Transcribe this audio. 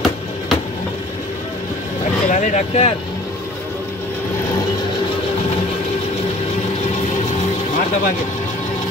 चला ले डॉक्टर, मार दबा के।